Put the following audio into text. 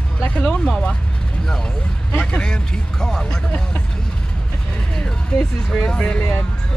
Like a lawnmower? No, like an antique car, like a Model T. This is really brilliant.